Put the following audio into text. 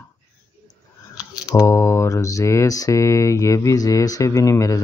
और ज़े से, ये भी ज़े से भी नहीं मेरे।